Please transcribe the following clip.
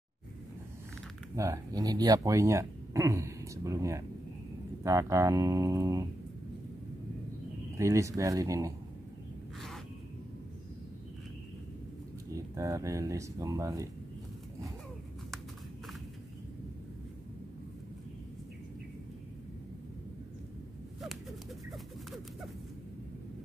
Nah, ini dia poinnya. Sebelumnya kita akan rilis belin ini. Kita rilis kembali.